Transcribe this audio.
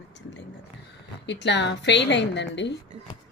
ఇట్లా ఫెయిల్ అయిందండి.